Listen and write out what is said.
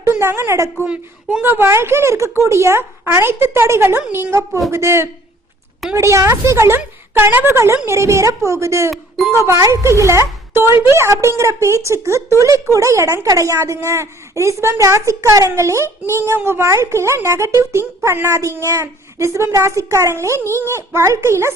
மட்டும்தாங்க நடக்கும். உங்க வாழ்க்கையில் இருக்கக்கூடிய அனைத்து தடைகளும் நீங்க போகுது. உங்களுடைய ஆசைகளும் கனவுகளும் நிறைவேற போகுது. உங்க வாழ்க்கையில தோல்வி அப்படிங்கிற பேச்சுக்கு துளி கூட இடம் கிடையாதுங்க. ரிஷபம் ராசிக்காரங்களே, நீங்க உங்க வாழ்க்கையில நெகட்டிவ் திங்க் பண்ணாதீங்க. ரிஷபம் ராசிக்காரங்களே, நீங்க வாழ்க்கையில